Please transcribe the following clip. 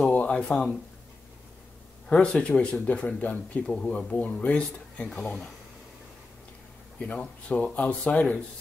So I found her situation different than people who are born and raised in Kalona. You know, so outsiders